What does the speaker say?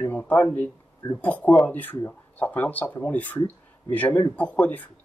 Pas le pourquoi des flux, hein. Ça représente simplement les flux, mais jamais le pourquoi des flux.